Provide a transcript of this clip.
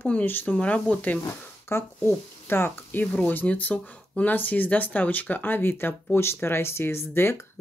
Помнить, что мы работаем как опт, так и в розницу. У нас есть доставочка Авито, Почта России, СДЭК,